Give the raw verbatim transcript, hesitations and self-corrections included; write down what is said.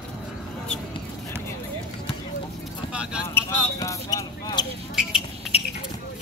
Pop out, guys, pop out. Pop out.